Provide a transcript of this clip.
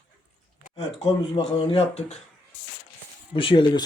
Evet, kombimiz makarnanı yaptık. Bu şekilde.